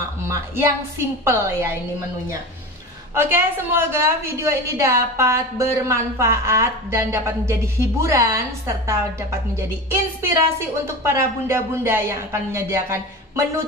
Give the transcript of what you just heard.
Emak-emak yang simple ya ini menunya. Oke, semoga video ini dapat bermanfaat dan dapat menjadi hiburan serta dapat menjadi inspirasi untuk para bunda-bunda yang akan menyediakan menu.